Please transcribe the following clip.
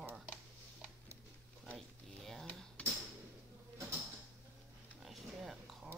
Like, yeah. I straight up car.